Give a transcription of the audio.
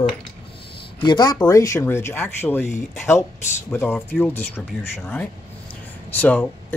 The evaporation ridge actually helps with our fuel distribution, right? So